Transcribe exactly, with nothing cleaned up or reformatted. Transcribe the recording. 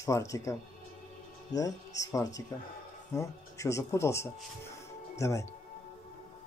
Фартиком. Да? С фартиком. Ну, что, запутался? Давай.